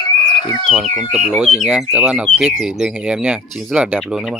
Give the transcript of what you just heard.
Chim thuần không tập lối gì nhá. Các bác nào kết thì liên hệ em nhá. Chim rất là đẹp luôn các bạn.